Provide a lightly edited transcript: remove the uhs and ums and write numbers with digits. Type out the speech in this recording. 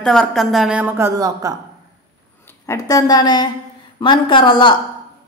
അടുത്ത വർക്ക് എന്താണ്? നമുക്കത് നോക്കാം. അടുത്ത എന്താണ്? മൻ കറല.